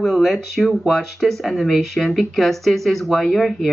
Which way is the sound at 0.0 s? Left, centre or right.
Centre.